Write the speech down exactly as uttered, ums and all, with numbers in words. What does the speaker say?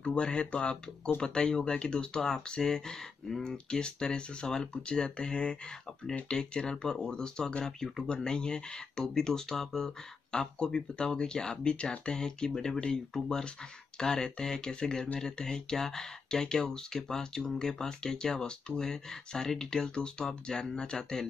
YouTuber है तो आपको पता ही होगा कि दोस्तों आपसे किस तरह से सवाल पूछे जाते हैं अपने टेक चैनल पर। और दोस्तों अगर आप यूट्यूबर नहीं हैं तो भी दोस्तों आप आपको भी पता होगा कि आप भी चाहते हैं कि बड़े बड़े यूट्यूबर्स कहाँ रहते हैं, कैसे घर में रहते हैं, क्या क्या क्या उसके पास जो उनके पास क्या क्या वस्तु है, सारे डिटेल दोस्तों आप जानना चाहते हैं।